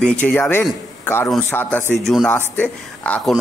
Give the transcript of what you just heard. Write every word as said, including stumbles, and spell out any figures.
বেঁচে যাবেন, কারণ সাতাশে জুন আসতে এখনও।